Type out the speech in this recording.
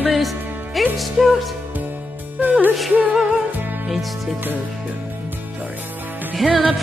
This institution. Institution. Sorry. And I